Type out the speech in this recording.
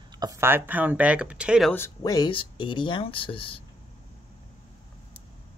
A 5-pound bag of potatoes weighs 80 ounces.